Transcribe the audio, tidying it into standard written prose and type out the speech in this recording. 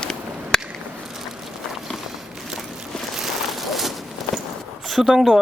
수당도.